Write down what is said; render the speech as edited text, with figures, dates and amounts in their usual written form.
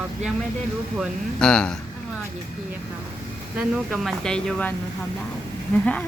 ยังไม่ได้รู้ผล อ่า ต้องรออีกทีค่ะ และหนูก็มั่นใจอยู่ว่าหนูทำได้